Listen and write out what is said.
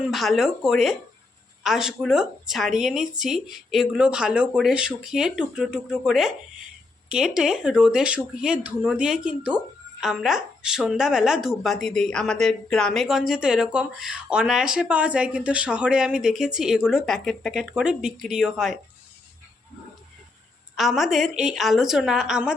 ভালো করে আঁশগুলো ছাড়িয়ে নিচ্ছি। এগুলো ভালো করে শুকিয়ে টুকরো টুকরো করে কেটে রোদে শুকিয়ে ধুনো দিয়ে কিন্তু আমরা সন্ধ্যাবেলা ধূপবাতি দিই। আমাদের গ্রামে গঞ্জে তো এরকম অনায়াসে পাওয়া যায়, কিন্তু শহরে আমি দেখেছি এগুলো প্যাকেট প্যাকেট করে বিক্রিও হয়। আমাদের এই আলোচনা।